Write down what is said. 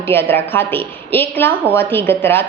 યાત્રા ખાતે એકલા હોવાથી ગત રાત્રે.